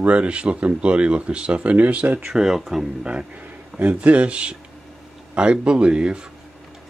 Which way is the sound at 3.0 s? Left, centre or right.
Centre.